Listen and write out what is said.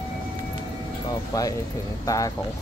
ต่อไปถึงตาของ